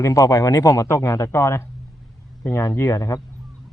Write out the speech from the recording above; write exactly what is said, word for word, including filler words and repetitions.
ลืมบอกไปวันนี้ผมมาตกงานตะกร้อนะ เป็นงานเหยื่อนะครับ